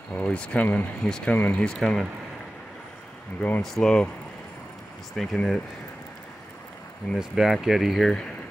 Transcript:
Oh, he's coming, he's coming, he's coming. I'm going slow. He's thinking that in this back eddy here.